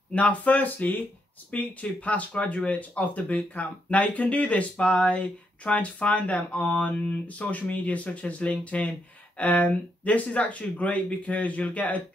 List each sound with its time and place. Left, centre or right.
0.1 s speech: left